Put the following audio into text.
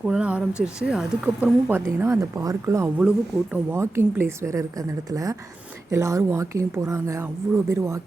ஸ்கூலெல்லாம் ஆரம்பிச்சிருச்சு. அதுக்கப்புறமும் பார்த்தீங்கன்னா அந்த பார்க்கில் அவ்வளவு கூட்டம். வாக்கிங் பிளேஸ் வேறு இருக்குது அந்த இடத்துல. எல்லோரும் வாக்கிங் போகிறாங்க. அவ்வளோ பேர்.